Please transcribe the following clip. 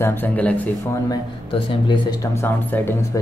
Samsung Galaxy phone में। तो simply system sound settings पे।